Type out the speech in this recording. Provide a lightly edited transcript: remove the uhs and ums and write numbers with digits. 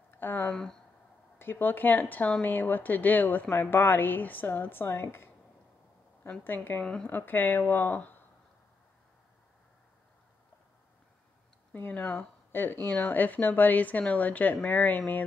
People can't tell me what to do with my body, so it's like, I'm thinking, okay, well, you know, if nobody's gonna legit marry me,